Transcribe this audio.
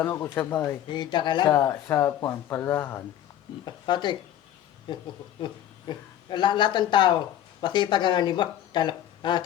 Ako sa bahay. Hita ka lang. Sa kuan, paradahan. Patrick. Lahat ng tao, masipag ang animo.